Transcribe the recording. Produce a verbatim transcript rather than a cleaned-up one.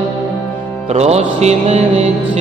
Prosimy.